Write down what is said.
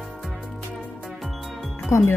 Aku ambil.